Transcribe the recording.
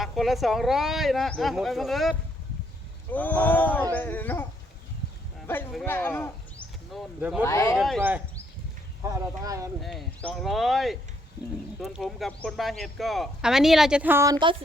คนละ200นะอ่ะไปบังเอิญ โอ้ยเนาะ ไปแล้วก็ นู่น เดี๋ยวมุด 200 กันไป เพราะเราต้องให้มัน นี่200ส่วนผมกับคนบ้าเห็ดก็ เอามานี่เราจะทอนก็